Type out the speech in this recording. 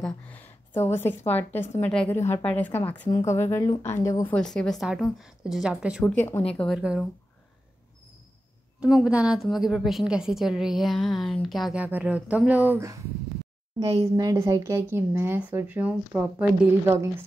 था। तो वो 6 पार्टर्स तो मैं ट्राई करूँ हर पार्टर्स का मैक्सिमम कवर कर लूँ, एंड जब वो full syllabus start हो तो जो चैप्टर छूट गए उन्हें कवर करूँ। तुम लोग बताना तुम लोग की प्रिपरेशन कैसी चल रही है एंड क्या क्या कर रहे हो तुम लोग। गाइज मैंने डिसाइड किया है कि मैं सोच रही हूँ proper daily vlogging.